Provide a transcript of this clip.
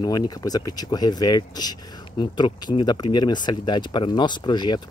Canônica, pois a Petico reverte um troquinho da primeira mensalidade para o nosso projeto.